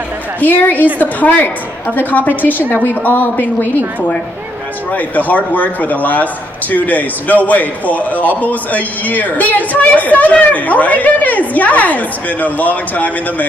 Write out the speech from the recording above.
Here is the part of the competition that we've all been waiting for. That's right, the hard work for the last 2 days. No, wait, for almost a year. The entire summer! Journey, oh my goodness, yes! It's been a long time in the making.